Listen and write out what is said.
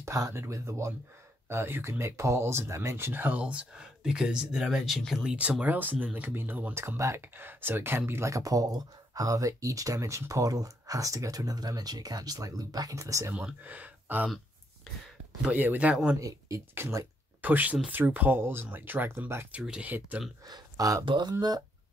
Partnered with the one who can make portals and dimension holes, because the dimension can lead somewhere else and then there can be another one to come back. So it can be like a portal. However, each dimension portal has to go to another dimension. It can't just like loop back into the same one. But yeah, with that one, it can like push them through portals and like drag them back through to hit them. But other than that,